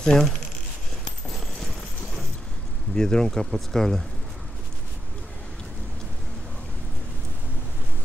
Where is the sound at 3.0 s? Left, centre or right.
Centre.